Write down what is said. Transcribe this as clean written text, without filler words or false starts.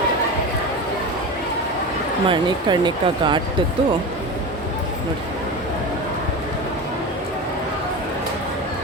ಮಣಿಕರ್ಣಿಕಾ ಘಾಟದ್ದು ನೋಡಿ.